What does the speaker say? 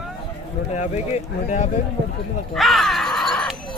150కి 150కి 3 పిల్లలు తక్కువ.